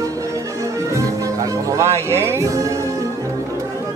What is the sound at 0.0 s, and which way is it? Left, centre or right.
Music, right.